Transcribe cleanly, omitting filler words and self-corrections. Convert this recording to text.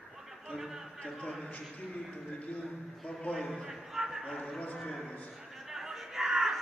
Татами 4 победил Бабаев, Волгоградская область.